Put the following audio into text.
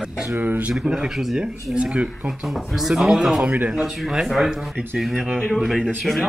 J'ai découvert quelque chose hier, c'est que quand on submit un formulaire et qu'il y a une erreur de validation,